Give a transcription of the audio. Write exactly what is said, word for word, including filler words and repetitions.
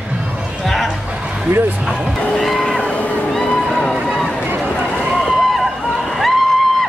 Video.